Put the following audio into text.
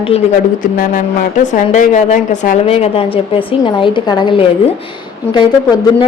ఇది కడుగుతున్నాను అనమాట. సండే కదా, ఇంకా సెలవే కదా అని చెప్పేసి ఇంకా నైట్ కడగలేదు. ఇంకైతే పొద్దున్నే.